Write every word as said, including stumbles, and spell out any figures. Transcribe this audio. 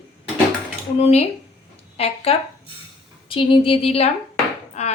উনুনে এক কাপ চিনি দিয়ে দিলাম। আর।